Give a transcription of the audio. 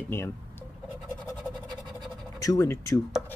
Hitman. 2 and a 2.